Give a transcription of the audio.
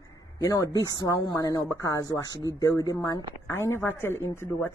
You know, this one woman, you know, because what she did deh with the man. I never tell him to do what